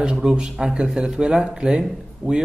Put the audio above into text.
Els grups Ángel Cerezuela, Claim, We.